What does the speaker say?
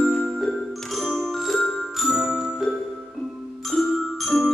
(no speech)